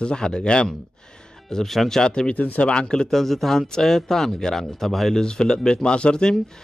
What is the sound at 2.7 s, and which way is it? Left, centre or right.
Speech, left.